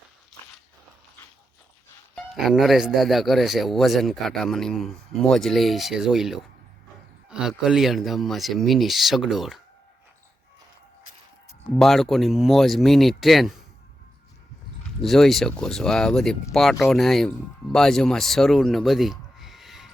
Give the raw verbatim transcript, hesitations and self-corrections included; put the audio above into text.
આ નરેશ દાદા કરે છે વજન કાંટામાંની મોજ લે છે, જોઈ લો. આ કલ્યાણધામમાં છે મિની સગડોળ, બાળકોની મોજ, મિની ટ્રેન જોઈ શકો છો. આ બધી પાટો ને અહીં બાજુમાં સરૂર ને બધી.